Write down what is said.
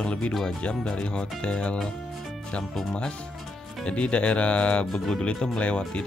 Lebih 2 jam dari Hotel Camplumas. Jadi daerah Begudul itu melewati